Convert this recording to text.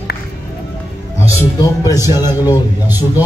A su nombre sea la gloria, a su nombre.